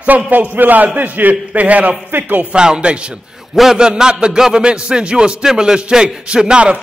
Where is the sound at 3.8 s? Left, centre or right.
Centre.